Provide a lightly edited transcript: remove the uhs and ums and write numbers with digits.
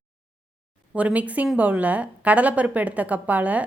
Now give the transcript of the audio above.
ஒரு மிக்சிங் பவுலில் கடலைப்பருப்பு எடுத்த கப்பால்